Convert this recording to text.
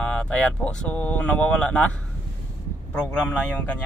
At ayan po, so nawawala na. Program lang yung kanya.